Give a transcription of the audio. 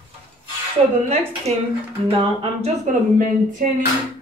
So the next thing now, I'm just going to be maintaining.